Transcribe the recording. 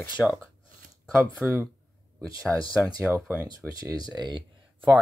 Shock. Kubfu, which has 70 health points, which is a fire